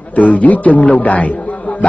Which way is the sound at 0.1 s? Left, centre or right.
Left.